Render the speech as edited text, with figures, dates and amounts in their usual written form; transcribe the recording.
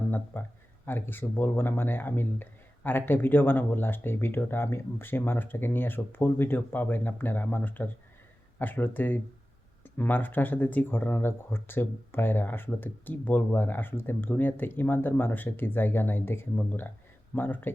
জান্নাত পায়। আর কিছু বলবো না, মানে আমি আর একটা ভিডিও বানাবো লাস্টে, এই ভিডিওটা আমি সেই মানুষটাকে নিয়ে আসবো, ফুল ভিডিও পাবেন আপনারা। মানুষটার আসলে মানুষটার সাথে যে ঘটনাটা ঘটছে বাইরে, আসলে তো কি বলবো আর, আসলে দুনিয়াতে ইমানদার মানুষের কি জায়গা নাই। দেখেন বন্ধুরা, মানুষটা।